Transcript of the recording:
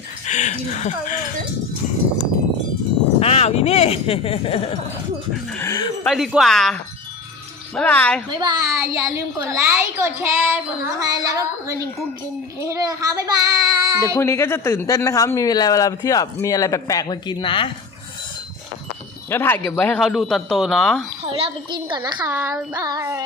อ้าวอีนี่ ไปดีกว่า บ๊ายบาย บ๊ายบาย อย่าลืมกดไลค์ กดแชร์ กด subscribe แล้วก็กดกระดิ่งกุ้งกิ้งให้ด้วยนะคะ บ๊ายบาย เด็กพวกนี้ก็จะตื่นเต้นนะคะ มีเวลาที่แบบมีอะไรแปลกๆมากินนะ ก็ถ่ายเก็บไว้ให้เขาดูตอนโตเนาะ ขอเราไปกินก่อนนะคะ บ๊ายบาย